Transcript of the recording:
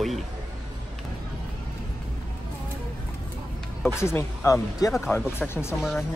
Oh, excuse me. Do you have a comic book section somewhere around here?